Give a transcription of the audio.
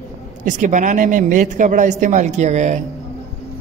इसके बनाने में मेथ का बड़ा इस्तेमाल किया गया है।